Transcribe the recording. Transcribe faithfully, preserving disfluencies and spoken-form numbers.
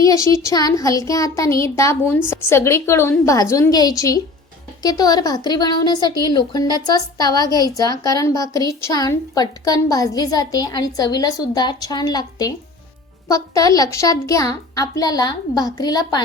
अशी छान हलक्या हाताने दाबून सगळीकडून भाजून घ्यायची. शक्यतोवर भाकरी बनवण्यासाठी लोखंडाचाच तवा घ्यायचा, कारण भाकरी छान पटकन भाजली जाते आणि चवीला सुद्धा छान लागते. फक्त लक्षात घ्या, आपल्याला भाकरीला पाणी.